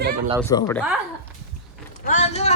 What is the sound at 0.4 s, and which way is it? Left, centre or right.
Speech, centre.